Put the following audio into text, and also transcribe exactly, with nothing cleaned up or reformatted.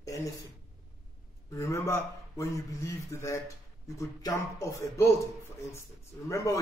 anything. Remember when you believed that you could jump off a building, for instance. Remember